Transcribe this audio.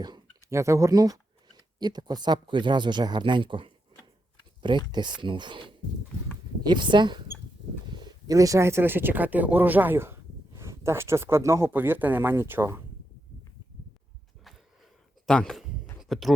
Я загорнув і тако сапкою зразу вже гарненько притиснув. І все. І лишається лише чекати урожаю. Так що складного, повірте, нема нічого. Так, Петру.